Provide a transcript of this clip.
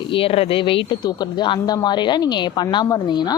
ஏறுறது, வெயிட்டு தூக்குறது அந்த மாதிரிலாம் நீங்கள் பண்ணாமல் இருந்தீங்கன்னா.